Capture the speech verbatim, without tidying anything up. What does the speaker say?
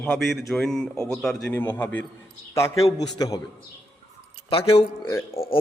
মহাবীর, জৈন অবতার যিনি মহাবীর, তাকেও বুঝতে হবে, তাকেও।